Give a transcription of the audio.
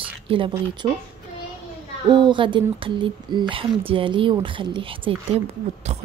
الا بغيتو. وغادي نقلي اللحم ديالي ونخليه حتى يطيب وتدخل.